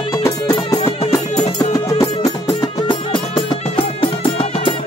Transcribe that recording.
(no speech)